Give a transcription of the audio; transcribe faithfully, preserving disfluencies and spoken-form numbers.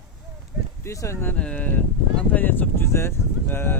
Bir sözlə e, Antalya çox gözəl və.